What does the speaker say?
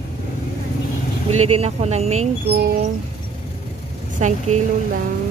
Bili din ako ng mango. 1 kilo lang.